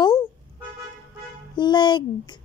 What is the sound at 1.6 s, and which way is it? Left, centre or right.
Speech, centre.